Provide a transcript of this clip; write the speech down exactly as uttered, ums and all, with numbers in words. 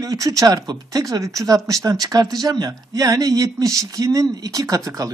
üçü çarpıp tekrar üç yüz altmıştan çıkartacağım ya. Yani yetmiş ikinin iki katı kalıyor.